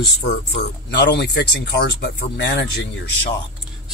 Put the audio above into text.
For not only fixing cars, but for managing your shop?